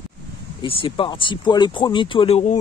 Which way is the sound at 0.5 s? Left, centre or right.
Left.